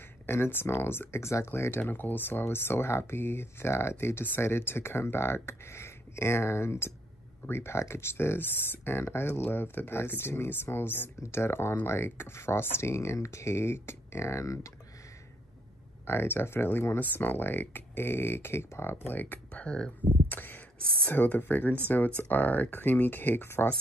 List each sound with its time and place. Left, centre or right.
0.3 s speech: left
16.1 s speech: left; by 19.9 s centre
20.2 s a sound: left
21.1 s speech: left